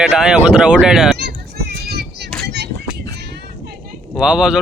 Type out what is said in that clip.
અહીંયા પતરા ઉડાડ્યા. વાવાઝોડું.